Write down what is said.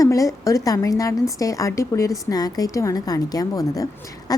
നമ്മൾ ഒരു തമിഴ്നാടൻ സ്റ്റൈൽ അടിപൊളി ഒരു സ്നാക്ക് ഐറ്റമാണ് കാണിക്കാൻ പോകുന്നത്.